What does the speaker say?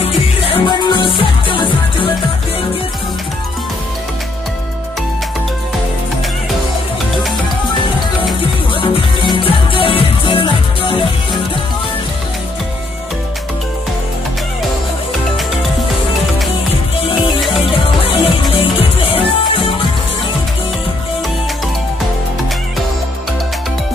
(no speech)